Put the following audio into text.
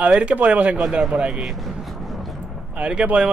A ver qué podemos encontrar por aquí. A ver qué podemos.